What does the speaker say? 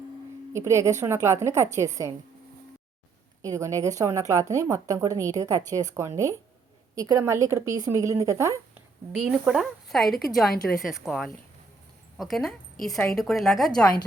ఇప్పుడు ఎగస్ట్రా ఉన్న క్లాత్ని కట్ చేసేయండి. ఇదిగోండి, ఎగస్ట్రా ఉన్న క్లాత్ని మొత్తం కూడా నీట్గా కట్ చేసుకోండి. ఇక్కడ మళ్ళీ ఇక్కడ పీస్ మిగిలింది కదా, దీన్ని కూడా సైడ్కి జాయింట్లు వేసేసుకోవాలి. ఓకేనా? ఈ సైడ్ కూడా ఇలాగా జాయింట్లు.